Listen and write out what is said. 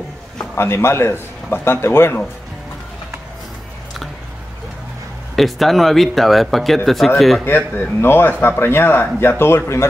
Animales bastante buenos. Está nuevita, ¿verdad? Paquete, así que... Paquete. No, está preñada. Ya tuvo el primer